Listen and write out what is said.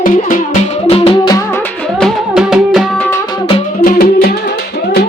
ఓ మహిళా, ఓ మహిళా, ఓ మహిళా.